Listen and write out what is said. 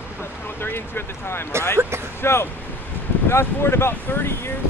That's kind of what they're into at the time, all right? So, fast forward about 30 years.